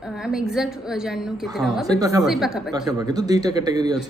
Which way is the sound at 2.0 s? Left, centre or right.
Centre.